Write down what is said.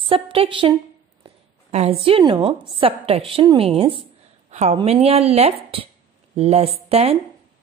Subtraction. As you know, subtraction means how many are left less than.